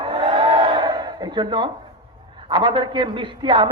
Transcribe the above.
এই জন্য আমাদেরকে মিষ্টি।